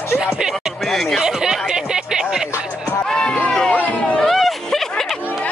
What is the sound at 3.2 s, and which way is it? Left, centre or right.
Run, centre.